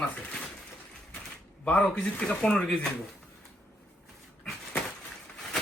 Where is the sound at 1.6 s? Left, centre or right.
Left.